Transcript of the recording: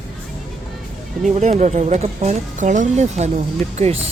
പിന്നെ ഇവിടെ ഉണ്ട് കേട്ടോ, ഇവിടെയൊക്കെ പല കളറിലെ സാധനവും ലിക്കേഴ്സ്.